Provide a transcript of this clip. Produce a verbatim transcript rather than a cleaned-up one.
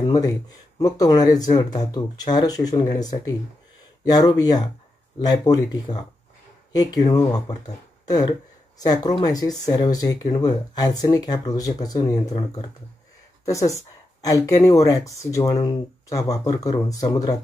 मध्ये मुक्त होणारे जड धातू क्षार शोषून घेण्यासाठी यारोबिया लायपोलिटिका हे किण्व वापरतात. तर सॅक्रोमायसिस सेरेविसी हे किण्व आर्सेनिक ह्या प्रदूषकाचं नियंत्रण करतं. तसंच अल्कॅनिओरॅक्स जीवाणूंचा वापर करून समुद्रात.